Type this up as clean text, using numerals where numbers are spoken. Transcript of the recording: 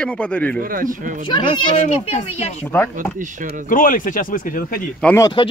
Ему подарили. Черный ящик и белый ящик. Вот так? Вот еще раз. Кролик сейчас выскочит, отходи. А ну отходи.